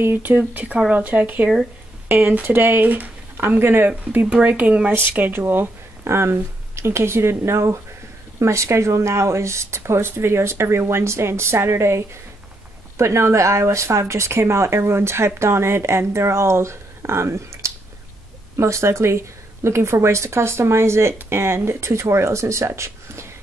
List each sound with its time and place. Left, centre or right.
0.0 s speech: right